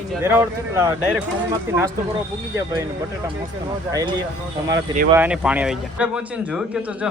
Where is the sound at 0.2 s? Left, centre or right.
Centre.